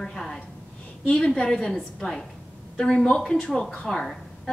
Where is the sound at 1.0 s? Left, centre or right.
Centre.